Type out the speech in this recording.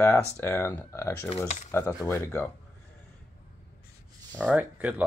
Fast, and actually was, I thought, the way to go. All right, good luck.